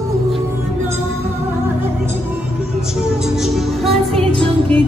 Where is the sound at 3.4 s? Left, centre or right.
Centre.